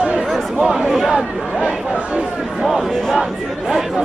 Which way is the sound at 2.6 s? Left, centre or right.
Centre.